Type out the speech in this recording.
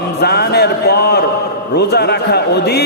রমজানের পর রোজা রাখা অধিক।